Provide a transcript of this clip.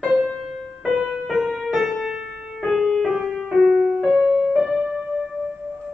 (no speech)